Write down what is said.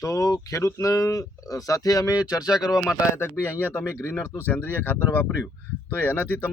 તો ખેડૂતને સાથે અમે ચર્ચા કરવા માટે આવ્યા હતા કે ભાઈ, અહીંયા તમે ગ્રીન અર્થનું સેન્દ્રિય ખાતર વાપર્યું તો એનાથી તમને.